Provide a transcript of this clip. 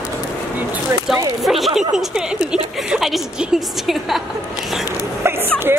You tripped Don't freaking trip me. I just jinxed you out. I scared.